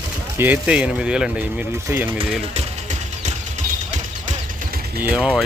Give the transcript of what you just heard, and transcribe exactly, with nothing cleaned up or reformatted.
అయితే ఎనిమిది వేలు అండి. మీరు చూస్తే ఎనిమిది వేలు. ఏమో.